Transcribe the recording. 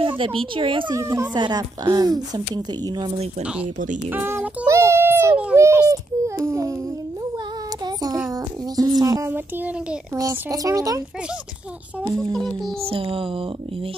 You have the beach area, so you can set up some things that you normally wouldn't be able to use. What do you want to get started on first? In the water. So we can start. What do you want to get with this one right there? First? Okay, so this is gonna be. So we